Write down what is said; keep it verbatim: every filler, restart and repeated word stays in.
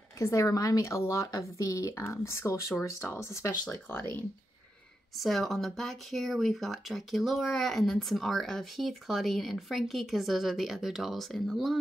Because they remind me a lot of the um, Skull Shores dolls, especially Clawdeen. So on the back here, we've got Draculaura and then some art of Heath, Clawdeen, and Frankie, because those are the other dolls in the line.